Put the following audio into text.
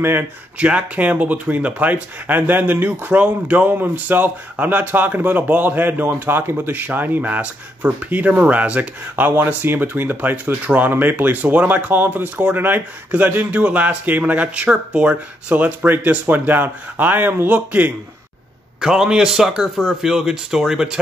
Man Jack Campbell between the pipes, and then the new Chrome Dome himself. I'm not talking about a bald head. No, I'm talking about the shiny mask for Petr Mrazek. I want to see him between the pipes for the Toronto Maple Leafs. So what am I calling for the score tonight? Because I didn't do it last game and I got chirped for it. So let's break this one down. I am looking. Call me a sucker for a feel-good story, but